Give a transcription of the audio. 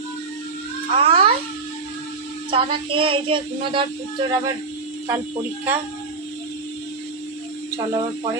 আর চাটা খেয়ে এই যে গুণধর পুত্রর আবার কাল পরীক্ষা, চলো আবার পরে।